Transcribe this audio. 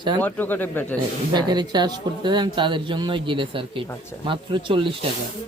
অটোকাটের battery. Battery charge করতে দেন, তাদের জন্য গিলে সার্কিট। মাত্র 40 টাকা।